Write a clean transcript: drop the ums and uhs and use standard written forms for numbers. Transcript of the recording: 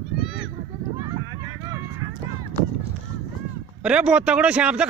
अरे बहुत तगड़ो श्याम।